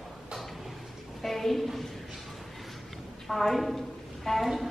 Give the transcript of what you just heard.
A I N.